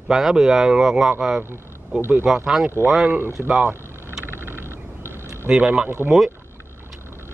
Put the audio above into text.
Và nó bị ngọt ngọt của vị ngọt thanh của thịt bò, vị mạnh mạnh của muối.